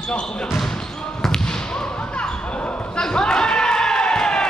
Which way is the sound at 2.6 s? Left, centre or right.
Left.